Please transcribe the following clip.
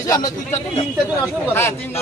আমরা তিন চারজন আসুন। হ্যাঁ, তিনজন।